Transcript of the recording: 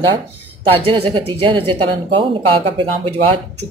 ताजर हज़रत खदीजा रज़ी को निकाह का पैगाम भिजवा।